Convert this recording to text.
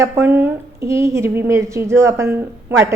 आपण ही हिरवी मिरची जो आपण वाटण.